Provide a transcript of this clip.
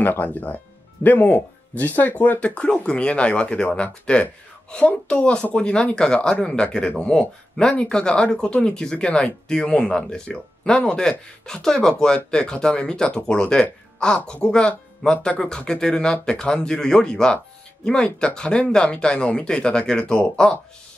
な感じの絵。でも、実際こうやって黒く見えないわけではなくて、本当はそこに何かがあるんだけれども、何かがあることに気づけないっていうもんなんですよ。なので、例えばこうやって片目見たところで、あ、ここが全く欠けてるなって感じるよりは、今言ったカレンダーみたいのを見ていただけると、あ、